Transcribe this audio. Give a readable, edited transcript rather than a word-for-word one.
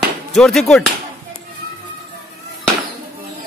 જોરથી કૂટ.